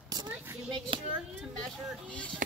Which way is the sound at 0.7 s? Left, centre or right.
Right.